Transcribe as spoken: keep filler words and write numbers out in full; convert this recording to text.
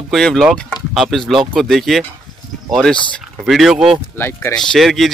आपको ये व्लॉग, आप इस व्लॉग को देखिए और इस वीडियो को लाइक करें, शेयर कीजिए।